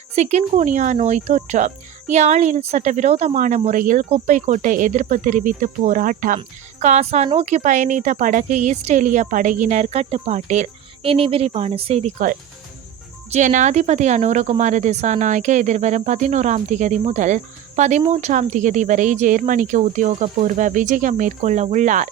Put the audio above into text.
Chikungunya நோய் தொற்று. யாழில் சட்டவிரோதமான முறையில் குப்பை கொட்ட எதிர்ப்பு தெரிவித்து போராட்டம். காசா நோக்கி பயணித்த படகு இஸ்ரேலிய படையினர் கட்டுப்பாட்டில். இனி விரிவான செய்திகள். ஜனாதிபதி அனுரகுமார திசாநாயக்க எதிர்வரும் 11ஆம் திகதி முதல் 13ஆம் திகதி வரை ஜேர்மனிக்கு உத்தியோகபூர்வ விஜயம் மேற்கொள்ள உள்ளார்.